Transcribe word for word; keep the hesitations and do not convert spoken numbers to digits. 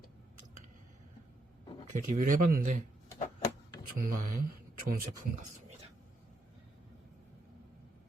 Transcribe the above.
이렇게 리뷰를 해봤는데 정말 좋은 제품 같습니다.